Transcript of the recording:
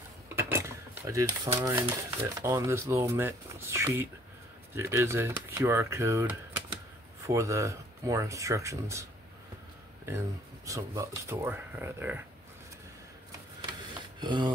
I did find that on this little sheet there is a QR code for the more instructions and something about the store right there.